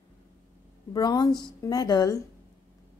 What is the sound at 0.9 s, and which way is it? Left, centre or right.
A woman's voice, centre.